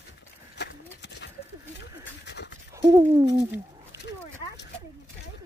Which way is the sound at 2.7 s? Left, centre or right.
Centre.